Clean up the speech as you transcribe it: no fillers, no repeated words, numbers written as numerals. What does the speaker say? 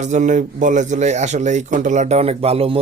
জন্য বলে চলে আসলে এই কন্ট্রোলারটা অনেক ভালো।